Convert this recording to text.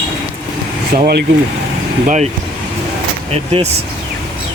আসসালামু আলাইকুম ভাই, অ্যাড্রেস?